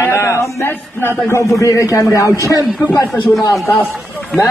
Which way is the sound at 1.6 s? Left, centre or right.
Left.